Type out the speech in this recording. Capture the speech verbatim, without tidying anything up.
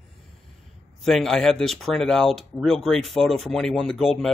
Thing. I had this printed out. Real great photo from when he won the gold medal.